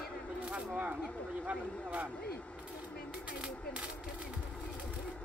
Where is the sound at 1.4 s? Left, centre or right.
Right.